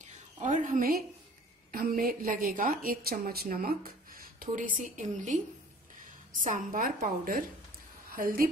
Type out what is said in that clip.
और हमें लगेगा 1 चम्मच नमक, थोड़ी सी इमली, सांबार पाउडर, हल्दी।